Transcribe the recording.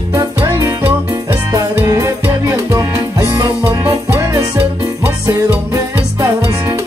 Traguito estaré bebiendo. Ay, mamá, no puede ser, no sé dónde estarás.